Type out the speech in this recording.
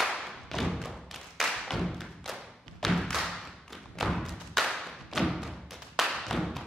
(no speech)